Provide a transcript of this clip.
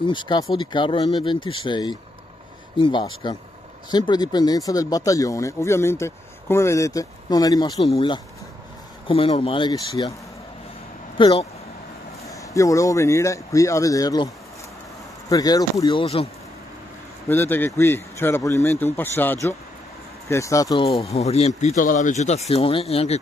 Un scafo di carro M26 in vasca, sempre dipendenza del battaglione. Ovviamente, come vedete, non è rimasto nulla, come è normale che sia. Però io volevo venire qui a vederlo perché ero curioso. Vedete che qui c'era probabilmente un passaggio che è stato riempito dalla vegetazione e anche